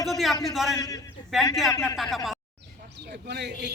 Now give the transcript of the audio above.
যদি আপনি ধরেন ব্যাংকে আপনার টাকা মানে এই।